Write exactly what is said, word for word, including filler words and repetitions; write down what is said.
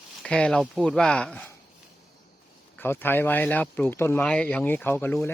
แค่เราพูดว่า เขาไถไว้แล้วปลูกต้นไม้อย่างนี้เขาก็รู้แล้ว